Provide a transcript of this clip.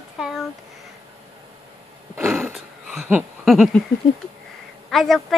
Town. I.